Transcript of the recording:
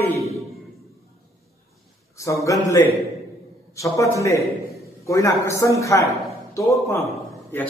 સૌગંધ લે, શપથ લે, કોઈના કસમ ખાય તો પણ એ.